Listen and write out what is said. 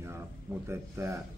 Mutta että.